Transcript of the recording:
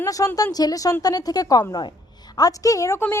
সন্তান ছেলে সন্তানের থেকে কম নয়। আজকে এরকমই।